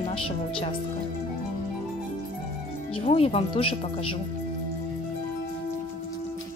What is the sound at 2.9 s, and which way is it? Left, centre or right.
Speech, left.